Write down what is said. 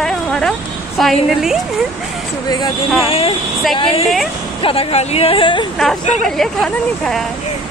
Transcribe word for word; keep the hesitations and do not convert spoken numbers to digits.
है हमारा फाइनली। सुबह का दिन हाँ, है, सेकंड डे। खाना खा लिया है, नाश्ता कर लिया, खाना नहीं खाया है।